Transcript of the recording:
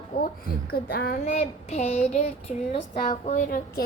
그 다음에 배를 둘러싸고 이렇게.